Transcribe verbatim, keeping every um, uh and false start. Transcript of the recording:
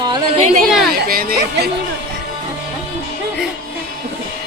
అయిపోయింది.